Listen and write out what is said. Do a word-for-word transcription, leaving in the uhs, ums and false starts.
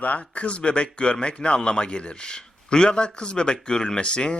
Kız bebek görmek ne anlama gelir? Rüyada kız bebek görülmesi,